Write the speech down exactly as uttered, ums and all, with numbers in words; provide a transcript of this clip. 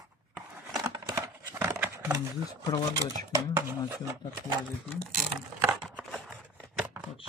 Здесь проводочек, да? Она сюда так лазит, да?